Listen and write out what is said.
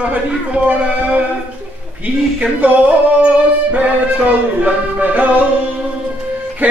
Honey for peak and goes petrol and metal.